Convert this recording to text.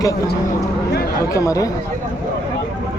Okay మరి.